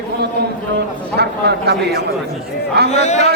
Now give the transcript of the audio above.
গণতন্ত্র সরকার দাবি আমরা চাই।